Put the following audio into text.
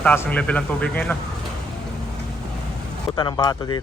Taas ng level ng tubig ngayon, no? Puta ng bato dito.